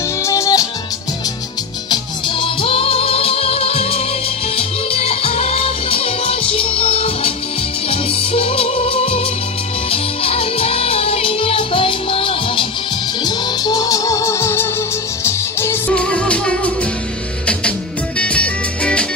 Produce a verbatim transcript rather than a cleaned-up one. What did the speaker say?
С тобой мне одной ночи мало, танцуй, она меня поймала. Любовь.